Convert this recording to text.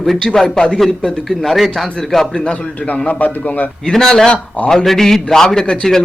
வெற்றி வாய்ப்பு அதிகரிப்பதற்கு நிறைய சான்ஸ் இருக்கு அப்படின்னு தான் சொல்லிட்டு இருக்காங்கன்னா பாத்துக்கோங்க. இதனால ஆல்ரெடி திராவிட கட்சிகள்